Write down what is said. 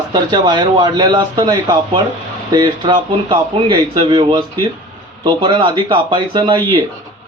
अस्तरच्या बाहेर वाढलेलं असतं ना हे कापड, ते एक्स्ट्रा आपण कापून घ्यायचं व्यवस्थित. तोपर्यंत आधी कापायचं नाहीये.